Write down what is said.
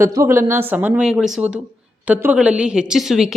ತತ್ವಗಳನ್ನು ಸಮನ್ವಯಗೊಳಿಸುವುದು, ತತ್ವಗಳಲ್ಲಿ ಹೆಚ್ಚಿಸುವಿಕೆ.